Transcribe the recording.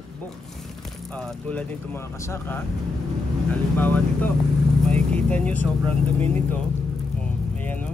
Book. Tulad nito mga kasaka, halimbawa nito, makikita nyo sobrang dumi nito. Oh, ayan o.